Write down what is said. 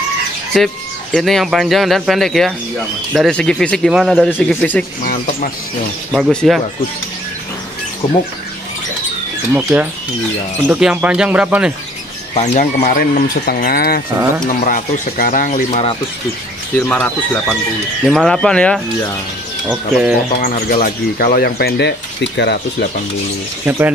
Sip, ini yang panjang dan pendek ya. Iya, Mas. Dari segi fisik gimana? Dari segi fisik? Mantap, Mas. Yo. Bagus ya. Bagus. Gemuk. Gemuk ya. Iya. Untuk yang panjang berapa nih? Panjang kemarin 6,5, sempat 600, sekarang 500, 580. 58 ya? Iya. Oke. Dapat potongan harga lagi. Kalau yang pendek 380. Yang pendek.